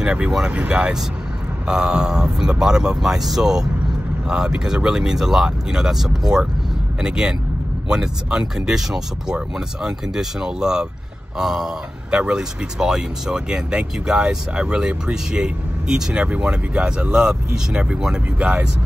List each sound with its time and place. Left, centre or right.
0.0 s speech: centre
0.5 s speech: right